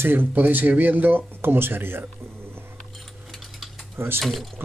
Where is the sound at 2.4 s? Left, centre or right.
Right.